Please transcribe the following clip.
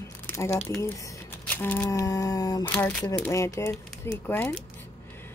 I got these Hearts of Atlantis sequins.